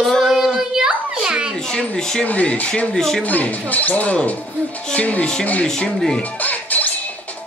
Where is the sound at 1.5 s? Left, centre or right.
Centre.